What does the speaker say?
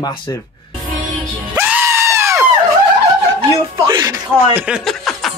Massive. You fucking cunt.